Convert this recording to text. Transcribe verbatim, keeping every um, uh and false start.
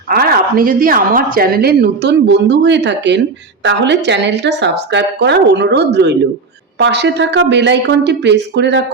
আর আপনি যদি আমার চ্যানেলের নতুন বন্ধু হয়ে থাকেন, তাহলে চ্যানেলটা সাবস্ক্রাইব করার অনুরোধ রইল। পাশে থাকা বেল আইকনটি প্রেস করে রাখুন।